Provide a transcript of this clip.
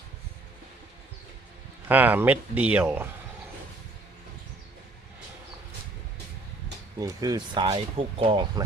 5 เม็ดเดียว นี่คือสายผู้กองนะ